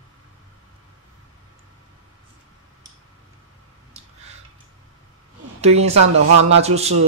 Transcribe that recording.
对应上的话，那就是。